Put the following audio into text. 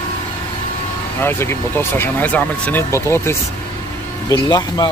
عايز أجيب بطاطس عشان عايز اعمل صينية بطاطس باللحمه.